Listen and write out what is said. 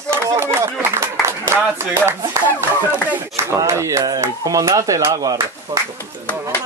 Grazie, grazie. Dai, il comandante è là, guarda.